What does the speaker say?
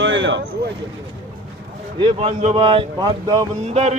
એ 500 ભાઈ, 5, 10, 15.